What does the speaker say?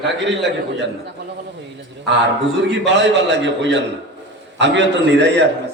বেটাগিরির লাগি কইয়ার না, আর বুজুর্গি বাড়াইবার লাগি কইয়ার না। আমিও তো নিরাইয়া।